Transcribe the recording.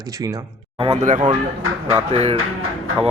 কিছুই না। আমাদের এখন রাতের খাবার।